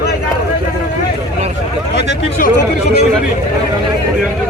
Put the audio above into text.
3300, 3400।